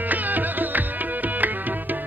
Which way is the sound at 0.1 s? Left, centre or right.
Right.